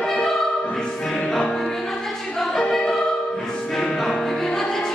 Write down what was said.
We will not let you go. We will not let you.